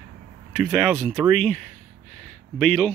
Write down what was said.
2003 Beetle.